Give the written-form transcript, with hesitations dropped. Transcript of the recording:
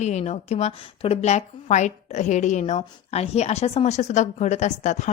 येणं किंवा थोडे black white head येणं आणि हे अशा समस्यासुद्धा घडत असतात.